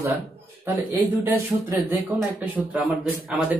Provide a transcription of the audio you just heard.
তাহলে এই দুইটা সূত্রের যে কোনো একটা সূত্র আমাদের।